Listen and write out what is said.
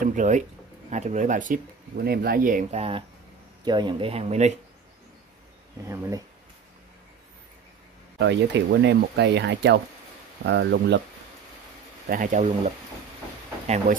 250, 250 bao ship. Của anh em lái về chúng ta chơi những cái hàng mini, hàng mini. Rồi giới thiệu với anh em một cây hải châu lùng lực, cây hải châu lùng lực, hàng bôi.